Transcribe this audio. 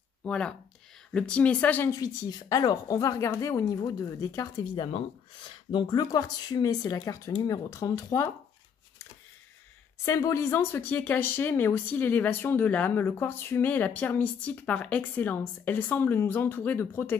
Voilà, le petit message intuitif. Alors, on va regarder au niveau des cartes, évidemment. Donc, le quartz fumé, c'est la carte numéro 33. Symbolisant ce qui est caché, mais aussi l'élévation de l'âme, le quartz fumé est la pierre mystique par excellence. Elle semble nous entourer de protection.